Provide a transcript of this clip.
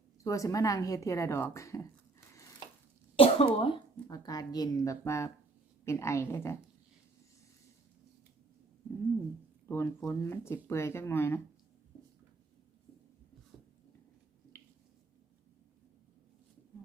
ซั่วสิมานั่งเฮ็ดเทื่อละดอก โอ้ย อากาศเย็นแบบว่าเป็นไอเลยจ้ะ โดนฝนมันสิเปื่อยจักหน่อยเนาะ